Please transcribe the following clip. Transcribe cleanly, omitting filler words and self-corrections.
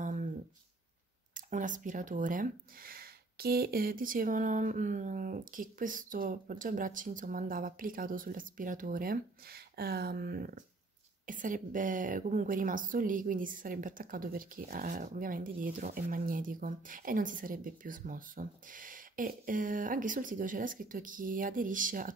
Un aspiratore che dicevano che questo poggiabracci insomma andava applicato sull'aspiratore e sarebbe comunque rimasto lì, quindi si sarebbe attaccato perché ovviamente dietro è magnetico e non si sarebbe più smosso. E anche sul sito c'era scritto che aderisce a